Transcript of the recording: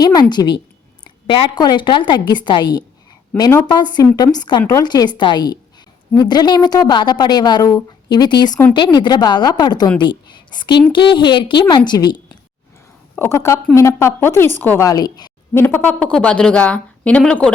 మంచివి. Bad cholesterol తగ్గిస్తాయి. Menopause symptoms control చేస్తాయి. నిద్రలేమితో బాధపడేవారు ఇవి తీసుకుంటే నిద్ర బాగా పడుతుంది. స్కిన్కి, హెయిర్కి మంచివి. ఒక కప్ మినపప్పు తీసుకోవాలి. మినపప్పుకు బదులుగా మినుములు కూడా.